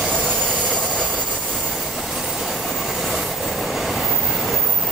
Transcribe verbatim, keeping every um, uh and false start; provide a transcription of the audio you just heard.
(no speech)